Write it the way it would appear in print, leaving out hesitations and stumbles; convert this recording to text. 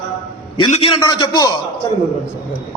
ఎందుకు ఈయనంటున్నావు చెప్పు.